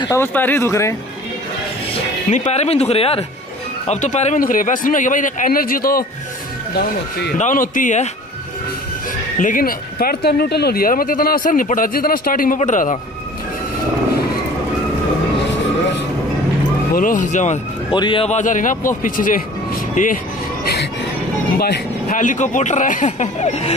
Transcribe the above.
अब बस पैर ही दुख रहे हैं। नहीं पैर भी नहीं दुख रहे यार, अब तो पैर भी नहीं दुख रहे। वैसे नहीं भाई एनर्जी तो डाउन होती है, लेकिन पैर तो न्यूट्रल हो रही है यार, मतलब इतना असर नहीं पड़ रहा जितना स्टार्टिंग में पड़ रहा था। बोलो जमा। और ये आवाज आ रही ना आपको पीछे से, ये भाई हेलीकॉप्टर है।